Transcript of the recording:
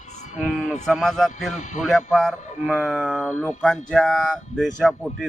समाजातील थोड्याफार लोकांच्या द्वेषापोटी.